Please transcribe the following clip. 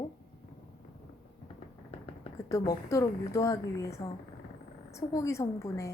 또 먹도록 유도하기 위해서 소고기 성분의.